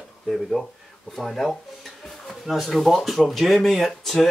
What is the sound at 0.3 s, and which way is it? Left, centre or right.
Speech, centre.